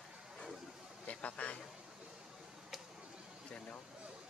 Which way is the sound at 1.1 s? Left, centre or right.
Left.